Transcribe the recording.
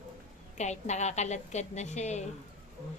Kahit nakakaladkad na siya eh.